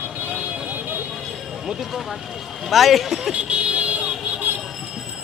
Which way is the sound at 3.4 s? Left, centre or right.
Right.